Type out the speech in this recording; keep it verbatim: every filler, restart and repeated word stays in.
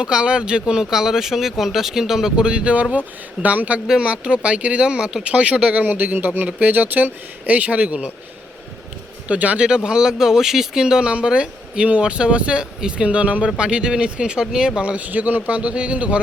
Colour, যে কোনো কালারের সঙ্গে কন্ট্রাস্ট কিন্তু আমরা করে দিতে পারবো। দাম থাকবে মাত্র পাইকারি দাম মাত্র ছয়শো টাকার মধ্যে কিন্তু আপনারা পেয়ে যাচ্ছেন এই শাড়িগুলো। তো যার যেটা ভালো লাগবে অবশ্যই স্ক্রিন দেওয়া নাম্বারে ইমো হোয়াটসঅ্যাপ আছে, স্ক্রিন দেওয়া নাম্বারে পাঠিয়ে দেবেন স্ক্রিনশট নিয়ে। বাংলাদেশের যে কোনো প্রান্ত থেকে কিন্তু ঘরে।